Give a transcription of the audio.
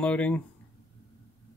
Loading.